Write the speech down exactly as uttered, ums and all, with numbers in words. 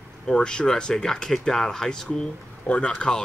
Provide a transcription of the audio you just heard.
Or should I say got kicked out of high school? Or not college.